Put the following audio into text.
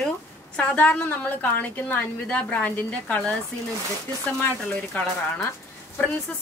സാധാരണ നമ്മൾ കാണിക്കുന്ന അൻവിത ബ്രാൻഡിന്റെ കളേഴ്സിന് വ്യത്യസ്തമായിട്ടുള്ള ഒരു കളറാണ്. പ്രിൻസസ്.